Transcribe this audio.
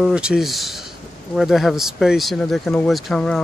Authorities, where they have a space, you know, they can always come around.